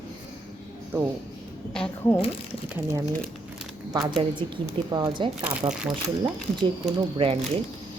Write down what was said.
তো এখন এখানে আমি বাজারে যে কিনতে পাওয়া যায় কাবাব মশলা, যে কোনো ব্র্যান্ডের।